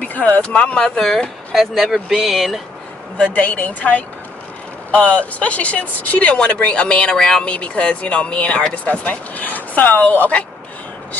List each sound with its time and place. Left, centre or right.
0.4 s speech: left
0.9 s speech: centre
3.3 s speech: left; by 7.4 s centre
7.4 s speech: left